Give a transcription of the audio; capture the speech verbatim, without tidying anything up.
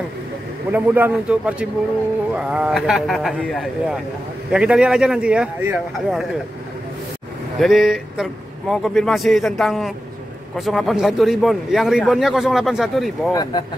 Mudah-mudahan untuk Parciburu, ah, katanya. Iya, iya. Ya. Ya kita lihat aja nanti ya. Iya, Pak. Ya, oke. Jadi ter, mau konfirmasi tentang nol delapan satu Ribon. Yang Ribonnya nol delapan satu Ribon.